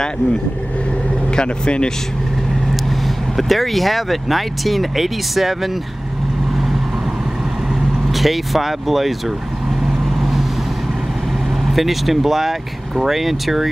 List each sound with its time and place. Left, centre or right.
1.3 s speech: centre
3.3 s speech: centre
8.1 s speech: centre
11.7 s speech: centre